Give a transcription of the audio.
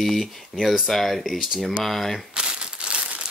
And the other side, HDMI.